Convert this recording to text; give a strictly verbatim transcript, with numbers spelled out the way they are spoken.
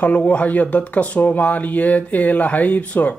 Lagu hayo dadka Soomaaliyeed ee la haybsooc.